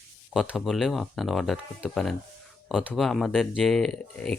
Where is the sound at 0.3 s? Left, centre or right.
Centre.